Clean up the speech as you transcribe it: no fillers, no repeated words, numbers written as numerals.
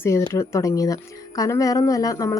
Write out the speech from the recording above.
ചെയ്തിട്ട് തുടങ്ങിയത്. കാരണം വേറൊന്നുമല്ല, നമ്മൾ.